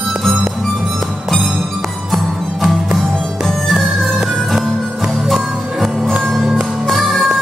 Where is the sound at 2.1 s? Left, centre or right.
Centre.